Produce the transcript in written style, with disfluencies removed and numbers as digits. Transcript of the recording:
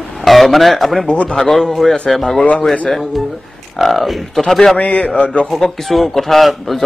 মানে আপুনি বহুত ভাগৰ হৈ আছে, ভাগৰুৱা হৈ আছে, তথাপিও আমি দৰ্শকক কিছু কথা।